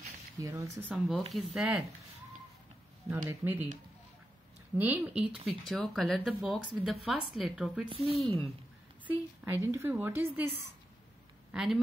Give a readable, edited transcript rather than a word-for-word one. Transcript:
Here also some work is there. Now let me read. Name each picture, color the box with the first letter of its name. See, identify what is this animal.